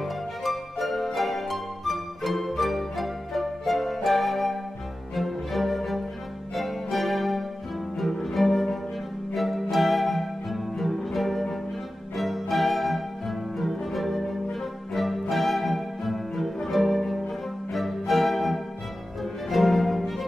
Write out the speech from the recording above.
(no speech)